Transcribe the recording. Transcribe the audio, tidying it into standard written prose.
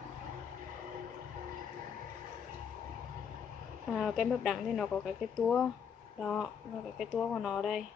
Cây mướp đắng thì nó có cái tua đó, và cái tua của nó đây.